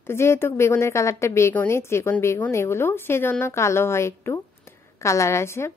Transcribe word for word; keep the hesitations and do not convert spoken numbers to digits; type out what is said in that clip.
তো যেহেতু বেগুনের কালারটা বেগুনি, চিকন বেগুন এগুলো, সেজন্য কালো হয়, একটু কালার আসে।